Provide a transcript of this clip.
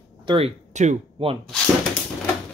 3, 2, 1.